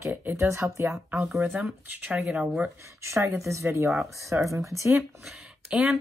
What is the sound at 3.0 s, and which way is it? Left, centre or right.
Speech, right.